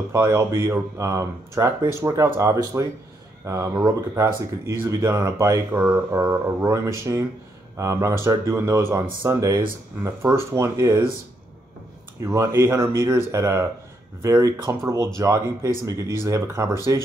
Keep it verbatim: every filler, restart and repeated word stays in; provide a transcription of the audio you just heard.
Probably all be um, track-based workouts, obviously. Um, aerobic capacity could easily be done on a bike or, or a rowing machine. Um, but I'm gonna start doing those on Sundays. And the first one is you run eight hundred meters at a very comfortable jogging pace, and you could easily have a conversation.